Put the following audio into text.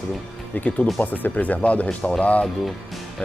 E que tudo possa ser preservado, restaurado.